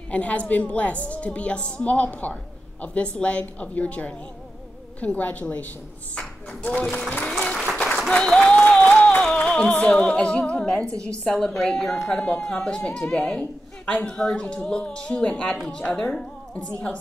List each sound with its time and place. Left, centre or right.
0.1 s a woman's voice: centre
7.7 s applause: centre
8.1 s music: centre
11.1 s a woman's voice: centre